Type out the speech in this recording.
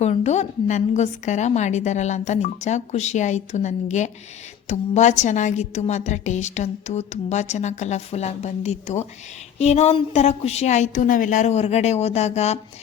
ಕೊಂಡು ನನಗೋಸ್ಕರ ಮಾಡಿದಾರಲ್ಲ ಅಂತ ನಿಜ ಖುಷಿ ಆಯಿತು ನನಗೆ. ತುಂಬ ಚೆನ್ನಾಗಿತ್ತು ಮಾತ್ರ, ಟೇಸ್ಟ್ ಅಂತೂ ತುಂಬ ಚೆನ್ನಾಗಿ ಕಲರ್ಫುಲ್ಲಾಗಿ ಬಂದಿತ್ತು. ಏನೋ ಒಂಥರ ಖುಷಿ ಆಯಿತು ನಾವೆಲ್ಲರೂ ಹೊರಗಡೆ ಹೋದಾಗ.